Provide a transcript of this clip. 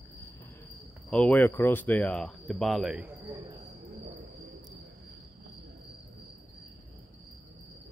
All the way across the valley.